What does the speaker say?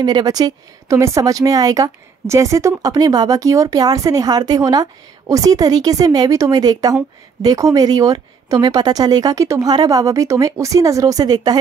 मेरे बच्चे, तुम्हें समझ में आएगा। जैसे तुम अपने बाबा की ओर प्यार से निहारते हो ना, उसी तरीके से मैं भी तुम्हें देखता हूँ। देखो मेरी ओर, तुम्हें पता चलेगा कि तुम्हारा बाबा भी तुम्हें उसी नज़रों से देखता है।